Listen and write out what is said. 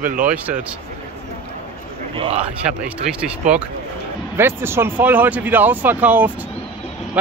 Beleuchtet. Boah, ich habe echt richtig Bock. West ist schon voll, heute wieder ausverkauft.